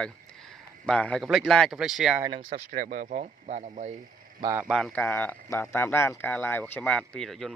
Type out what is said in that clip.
បាទហើយកុំភ្លេច like កុំភ្លេច share ហើយនិង subscriber ផងបាទដើម្បីបាទបានការបាទតាមដានការ live របស់ខ្ញុំបាទពីរថយន្ត។